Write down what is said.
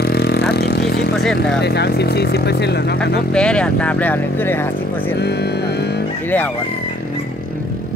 30-40 เปอร์เซ็นต์นะครับ ได้ 30-40 เปอร์เซ็นต์แล้วเนาะ คันผมแปลเนี่ยตามแล้วนี่คือได้ 50 เปอร์เซ็นต์ ที่แล้วอะ